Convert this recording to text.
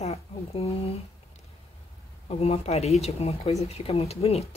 Alguma parede, alguma coisa que fica muito bonito.